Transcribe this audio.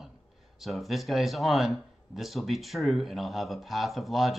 So if this guy is on, this will be true, and I'll have a path of logic.